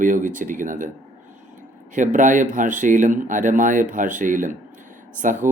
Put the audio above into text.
ഉപയോഗിച്ചിരിക്കുന്നത്. ഹെബ്രായ ഭാഷയിലും അരമായ ഭാഷയിലും.